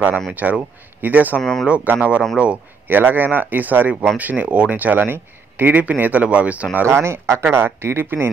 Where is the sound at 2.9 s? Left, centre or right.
Right.